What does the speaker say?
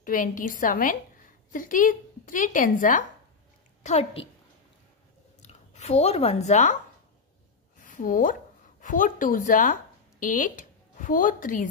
27, 3 3 tens 30, 4 ones 4, 4 twos 8, 4 3.